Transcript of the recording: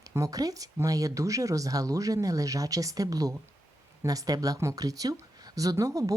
Мокрець має дуже розгалужене лежаче стебло. На стеблах мокрецю з одного боку